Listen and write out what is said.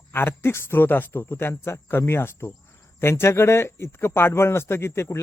आर्थिक स्रोत असतो तो त्यांचा कमी असतो. त्यांच्याकडे इतकं पाठबळ नसतं की ते कुठल्या.